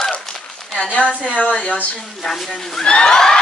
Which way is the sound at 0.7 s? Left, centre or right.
Left.